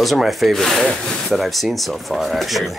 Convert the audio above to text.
Those are my favorite pair that I've seen so far, actually.